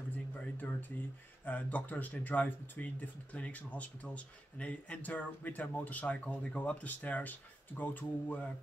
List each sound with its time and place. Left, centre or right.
0.6 s speech: left